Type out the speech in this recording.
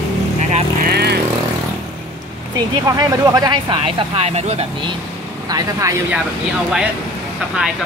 นะครับ สิ่งที่เขาให้มาด้วยเขาจะให้สายสะพายมาด้วยแบบนี้ สายสะพายยาวๆแบบนี้เอาไว้สะพายกระ